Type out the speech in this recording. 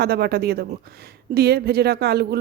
আদা বাটা দিয়ে দেবো। দিয়ে ভেজে রাখা আলুগুলো।